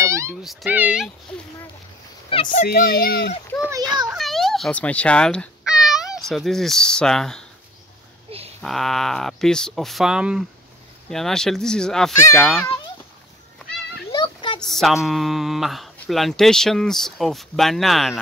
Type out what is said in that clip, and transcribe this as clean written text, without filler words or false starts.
We do stay. You can see that's my child. So this is a piece of farm. In a nutshell, this is Africa. Some plantations of banana.